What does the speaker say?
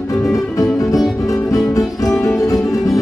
(no speech)